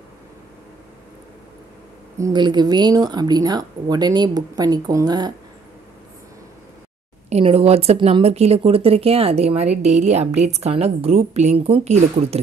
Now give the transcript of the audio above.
உங்களுக்கு வேணும் அப்படின்னா உடனே புக் பண்ணிக்கோங்க. என்னோடய வாட்ஸ்அப் நம்பர் கீழே கொடுத்துருக்கேன். அதே மாதிரி டெய்லி அப்டேட்ஸ்க்கான குரூப் லிங்க்கும் கீழே கொடுத்துருக்கேன்.